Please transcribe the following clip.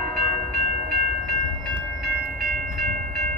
(no speech)